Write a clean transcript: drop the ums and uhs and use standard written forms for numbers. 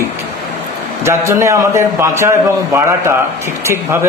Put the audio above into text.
যার জন্যে আমাদের বাঁচা এবং বাড়াটা ঠিকভাবে।